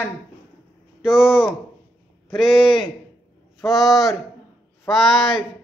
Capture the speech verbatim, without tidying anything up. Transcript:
Two, three, four, five.